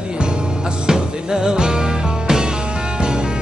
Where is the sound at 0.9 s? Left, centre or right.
Right.